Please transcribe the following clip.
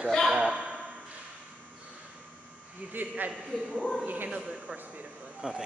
After that. You did. You handled the course beautifully. Oh, thanks.